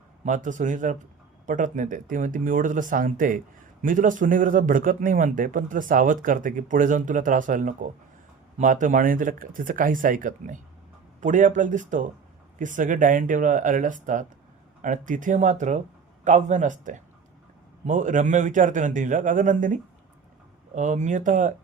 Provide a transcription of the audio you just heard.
मात्र सुनीता पटत नाही ते. ती म्हणते, मी एवढं तुला सांगते, मी तुला सुनेविरोधात भडकत नाही म्हणते, पण तुला सावध करते की पुढे जाऊन तुला त्रास व्हायला नको. मात्र मानिनी तिला तिचं काहीच ऐकत नाही. पुढे आपल्याला दिसतं की सगळे डायनिंग टेबल आलेले असतात आणि तिथे मात्र काव्य नसते. मग रम्या विचारते नंदिनीला, का गं नंदिनी, मी आता